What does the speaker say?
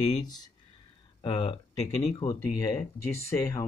Technique होती है जिससे हम।